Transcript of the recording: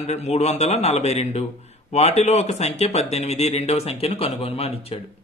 342. వాటిలో ఒక సంఖ్య 18, రెండవ సంఖ్యను కనుగొనమని ఇచ్చాడు.